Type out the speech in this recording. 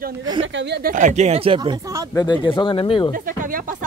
Desde que había, ¿A quién? ¿A Chepe? Desde que son enemigos. Desde que había pasado.